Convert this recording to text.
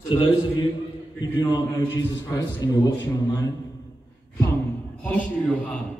So those of you who do not know Jesus Christ and you're watching online, come, posture your heart.